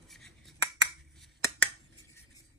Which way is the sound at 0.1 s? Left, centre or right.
Centre.